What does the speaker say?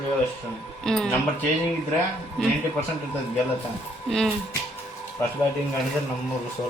ಅಷ್ಟು. Number changing ಇದ್ರೆ 90% ಇರ್ತದೆ ಗೆಲ್ಲತ್ತ. ಫಸ್ಟ್ ಬ್ಯಾಟಿಂಗ್ ಆಡಿದ್ರೆ ನಮ್ಮ ಸೋಲ್.